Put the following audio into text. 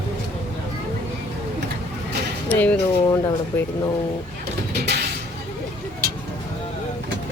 ദൈവം അവിടെ പോയിരുന്നു.